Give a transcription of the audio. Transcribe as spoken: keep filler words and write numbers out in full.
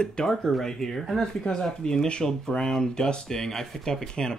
Bit darker right here, and that's because after the initial brown dusting, I picked up a can of